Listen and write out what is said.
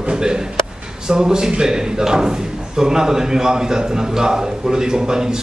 Bene. Stavo così bene lì davanti, tornato nel mio habitat naturale, quello dei compagni di